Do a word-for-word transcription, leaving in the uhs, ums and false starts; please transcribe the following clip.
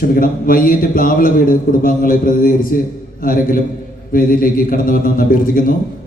ക്ഷമിക്കണം, വയ്യേറ്റ് പ്ലാവിള വീട് കുടുംബാംഗങ്ങളെ പ്രതിനിധീകരിച്ച് ആരെങ്കിലും വേദിയിലേക്ക് കടന്നു വരണമെന്ന് അഭ്യർത്ഥിക്കുന്നു.